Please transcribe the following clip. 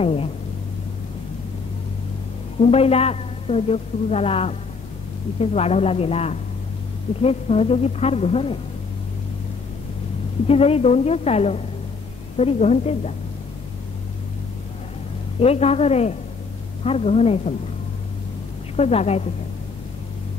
नाही आहे. मुंबईला सहजयोग सुरू झाला, इथेच वाढवला गेला. इथले सहजयोगी फार गहन आहे. इथे जरी 2 दिवस राहिलो तरी गहनतेच जात. एक घागर आहे, फार गहन आहे समजा, पुष्कळ जागा आहे त्याच्यात.